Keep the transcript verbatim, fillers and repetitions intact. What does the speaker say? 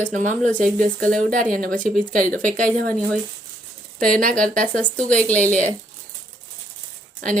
દિવસનો મામલો છે, એક દિવસ કલર ઉડાડી અને પછી પિચકારી તો ફેંકાઈ જવાની હોય, તો એના કરતાં સસ્તું કંઈક લઈ લે. અને.